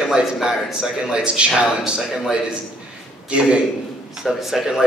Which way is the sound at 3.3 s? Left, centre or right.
Right.